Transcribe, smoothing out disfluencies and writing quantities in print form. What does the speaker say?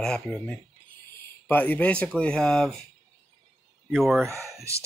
Happy with me. But you basically have your